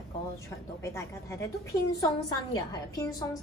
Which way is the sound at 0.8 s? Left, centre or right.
Centre.